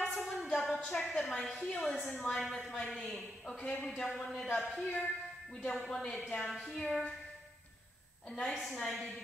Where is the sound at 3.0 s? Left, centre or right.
Centre.